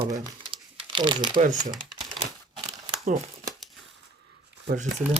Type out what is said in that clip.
Отже, перше. Ну, перше це не.